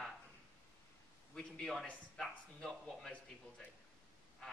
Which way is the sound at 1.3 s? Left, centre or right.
Centre.